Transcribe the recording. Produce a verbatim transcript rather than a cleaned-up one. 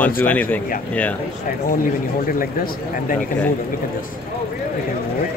Do anything. Yeah. Yeah. And only when you hold it like this, and then you can Okay. move it. Look at this. You can move it.